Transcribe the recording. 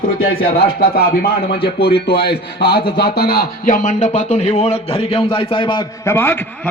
संस्कृती आहेस, या राष्ट्राचा अभिमान म्हणजे पोरी तू आहेस. आज जाताना या मंडपातून ही ओळख घरी घेऊन जायचं आहे. बघ, हे बघ.